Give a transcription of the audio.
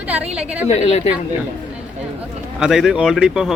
അറിയില്ല ഇങ്ങനെ. അതായത് ഓൾറെഡി ഇപ്പോൾ.